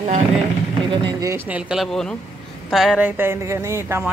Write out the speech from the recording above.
అలాగే ఇక నేను చేసిన ఎలకల బోను తయారైతే అయింది, కానీ టమాటా.